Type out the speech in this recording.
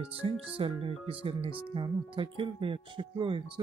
için güzeller güzeli Neslihan Atagül ve yakışıklı oyuncu.